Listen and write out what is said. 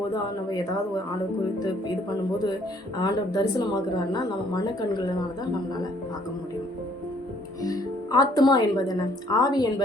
நம்ம ஏதாவது ஒரு ஆண்டவர் குறித்து இது பண்ணும்போது ஆண்டவர் தரிசனமாக்குறாருன்னா நம்ம மனக்கண்களினால தான் நம்மளால பார்க்க முடியும். ஆத்மா என்பது என்ன? ஆவி என்பது.